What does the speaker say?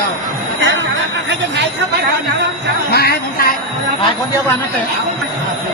ใครจะถ่ายเข้าไปก่อน มาให้ผมถ่ายถ่ายคนเดียวก่อนนะเตะ